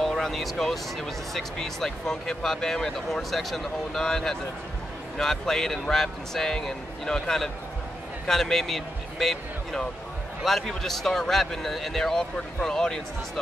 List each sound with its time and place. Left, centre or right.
0.0 s speech: centre